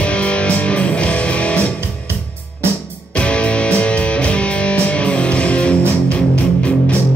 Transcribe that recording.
(no speech)